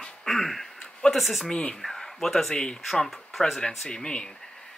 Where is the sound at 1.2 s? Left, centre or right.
Centre.